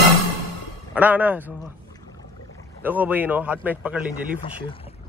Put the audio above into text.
अना अना देखो भाई नो हाथ में पकड़ ली जेली फिश।